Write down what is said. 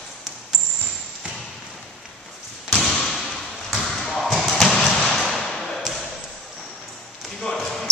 Keep going.